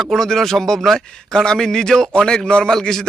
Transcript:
কোনোদিনও সম্ভব নয়, কারণ আমি নিজেও অনেক নর্মাল কৃষিতে।